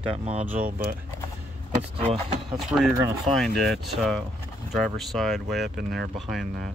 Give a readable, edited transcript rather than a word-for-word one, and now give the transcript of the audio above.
That module, but that's where you're gonna find it. Driver's side, way up in there behind that.